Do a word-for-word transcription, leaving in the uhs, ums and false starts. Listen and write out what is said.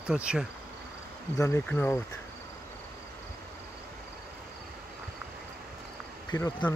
To će da nikne ovde. Pirot na